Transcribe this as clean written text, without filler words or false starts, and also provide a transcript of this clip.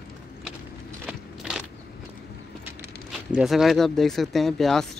जैसा गाइस आप देख सकते हैं ब्यास।